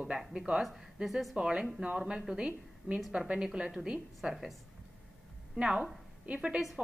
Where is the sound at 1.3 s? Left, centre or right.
Centre.